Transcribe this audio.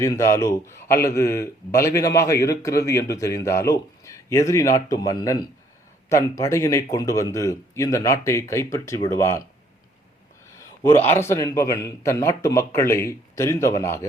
தெரிந்தாலோ அல்லது பலவீனமாக இருக்கிறது என்று தெரிந்தாலோ எதிரி நாட்டு மன்னன் தன் படையினை கொண்டு வந்து இந்த நாட்டை கைப்பற்றி விடுவான். ஒரு அரசன் என்பவன் தன் நாட்டு மக்களை தெரிந்தவனாக,